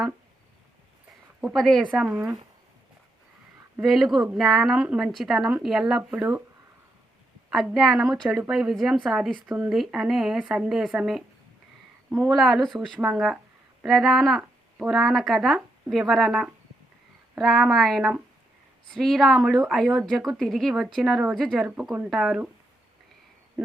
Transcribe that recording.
ఉపదేశం వెలుగు, జ్ఞానం, మంచితనం ఎల్లప్పుడూ అజ్ఞానము చెడుపై విజయం సాధిస్తుంది అనే సందేశమే. మూలాలు సూక్ష్మంగా. ప్రధాన పురాణ కథ వివరణ. రామాయణం శ్రీరాముడు అయోధ్యకు తిరిగి వచ్చిన రోజు జరుపుకుంటారు.